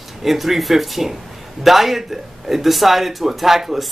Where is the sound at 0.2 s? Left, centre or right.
Centre.